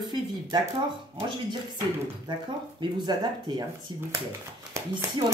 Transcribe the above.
Fait vivre, d'accord? Moi, je vais dire que c'est l'autre, d'accord? Mais vous adaptez, hein, s'il vous plaît. Ici, on